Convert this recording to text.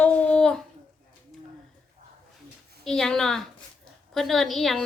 ปู อีหยังเนาะ เพิ่นเอิ้นอีหยัง